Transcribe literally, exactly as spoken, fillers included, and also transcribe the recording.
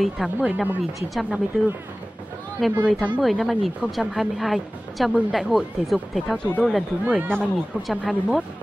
Tháng mười năm một nghìn chín trăm năm mươi tư. Ngày mười tháng mười năm hai nghìn không trăm hai mươi hai, chào mừng Đại hội Thể dục Thể thao Thủ đô lần thứ mười năm hai nghìn không trăm hai mươi mốt.